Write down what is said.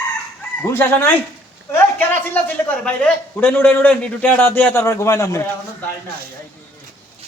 ঘুম শেষ হয় নাই? এই কেরা চিল্লা চিল্লি করে বাইরে? উঠেন উঠেন উঠেন, একটু টেটা দিয়ে তারপর ঘুমাই আপনি। এখনো যাই নাই।